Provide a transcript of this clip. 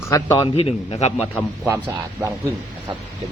ขั้นตอนที่1นะครับมาทำความสะอาดรังผึ้งนะครับจะ